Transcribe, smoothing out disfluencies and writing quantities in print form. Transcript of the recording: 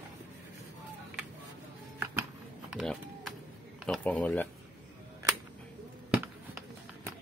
Ako wala.